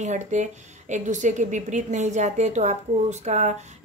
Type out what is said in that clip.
हटते, एक दूसरे के विपरीत नहीं जाते, तो आपको उसका।